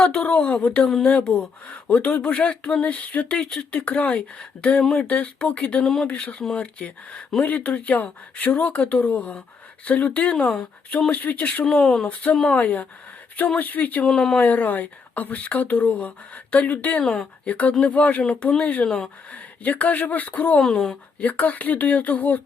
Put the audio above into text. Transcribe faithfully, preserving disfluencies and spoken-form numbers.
Дорога веде в небо, у той божественний святий чистий край, де є мир, де є спокій, де нема більше смерті. Милі друзі, широка дорога. Це людина в цьому світі шанована, все має. В цьому світі вона має рай, а вузька дорога. Та людина, яка зневажена, понижена, яка живе скромно, яка слідує за Господом.